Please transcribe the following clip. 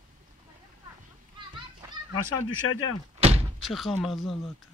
Hasan düşeceğim. Çıkamaz lan zaten.